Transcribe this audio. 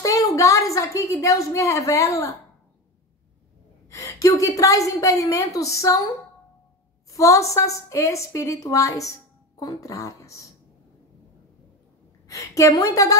Tem lugares aqui que Deus me revela que o que traz impedimento são forças espirituais contrárias. Que muitas